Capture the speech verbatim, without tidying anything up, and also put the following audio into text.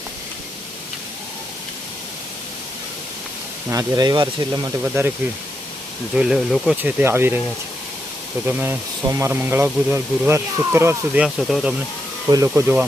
આજે રવિવાર છે એટલા માટે વધારે ભીડ જો લોકો છે તે આવી રહ્યા છે. તો તમે સોમવાર, મંગળવાર, બુધવાર, ગુરુવાર, શુક્રવાર સુધી આવશો તો તમને કોઈ લોકો જોવા.